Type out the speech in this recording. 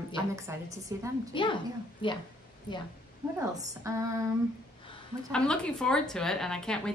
I'm excited to see them too. Yeah. What else? I'm looking forward to it, and I can't wait.